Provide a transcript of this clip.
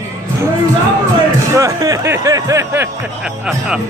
Smooth operator.